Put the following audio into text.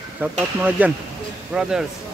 Shout out muna dyan. Brothers.